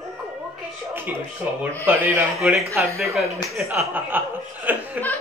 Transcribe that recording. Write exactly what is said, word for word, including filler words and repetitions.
কে খবর পারে এরম করে কাঁদতে কাঁদতে।